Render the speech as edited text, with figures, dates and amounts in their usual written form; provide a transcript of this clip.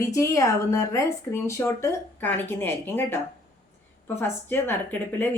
വിജയിയാവുന്നവരുടെ screenshot കാണിക്കുന്നതായിരിക്കും കേട്ടോ. അപ്പോൾ first നറുക്കെടുപ്പിൽ.